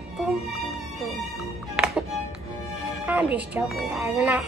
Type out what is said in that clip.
Boom, boom. I'm just joking, guys. We're not.